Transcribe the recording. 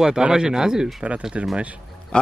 Coletar mais ginásios? Espera até teres mais.